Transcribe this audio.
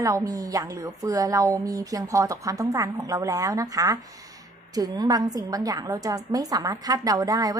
เรามีอย่างเหลือเฟือเรามีเพียงพอต่อความต้องการของเราแล้วนะคะ ถึงบางสิ่งบางอย่างเราจะไม่สามารถคาดเดาได้ว่า